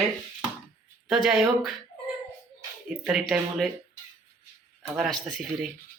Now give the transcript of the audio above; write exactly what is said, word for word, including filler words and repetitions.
তো যাই হোক, ইফতারির টাইম হলে আবার আসতেছি ফিরে।